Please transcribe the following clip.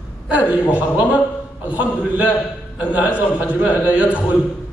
هذه محرمة. الحمد لله أن عظم حجمها لا يدخل.